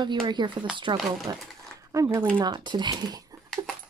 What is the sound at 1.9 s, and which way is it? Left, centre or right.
Speech, right.